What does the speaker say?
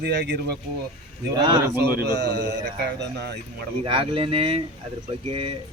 ಆಗಿರ್ಬೇಕು. ರೆಕಾರ್ಡನ್ನ ಇದು ಮಾಡಬೇಕು. ಈಗಾಗಲೇ ಅದ್ರ ಬಗ್ಗೆ.